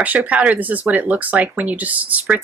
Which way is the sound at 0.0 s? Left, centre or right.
Centre.